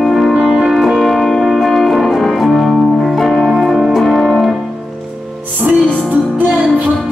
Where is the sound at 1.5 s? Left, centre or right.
Centre.